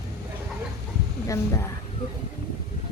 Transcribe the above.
Ganda.